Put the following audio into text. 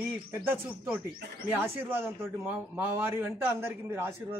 మీ పెద్ద చూపుతోటి, మీ ఆశీర్వాదంతో మా వారి వెంట అందరికీ మీరు ఆశీర్వాదం.